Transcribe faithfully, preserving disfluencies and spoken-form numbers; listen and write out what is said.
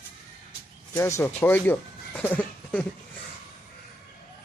ક્યાં છો? ખોવાઈ ગયો.